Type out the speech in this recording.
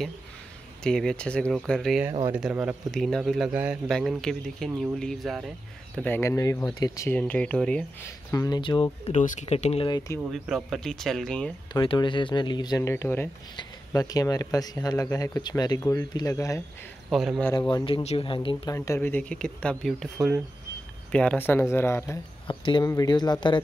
है, तो ये भी अच्छे से ग्रो कर रही है। और इधर हमारा पुदीना भी लगा है, बैंगन के भी देखिए न्यू लीव्स आ रहे हैं, तो बैंगन में भी बहुत ही अच्छी जनरेट हो रही है। हमने जो रोज़ की कटिंग लगाई थी वो भी प्रॉपरली चल गई हैं, थोड़े थोड़े से इसमें लीव्स जनरेट हो रहे हैं। बाकी हमारे पास यहाँ लगा है कुछ मैरीगोल्ड भी लगा है, और हमारा वॉन्डरिंग ज्यू हैंगिंग प्लांटर भी देखिए कितना ब्यूटीफुल प्यारा सा नज़र आ रहा है। आपके लिए मैं वीडियोज़ लाता रहता।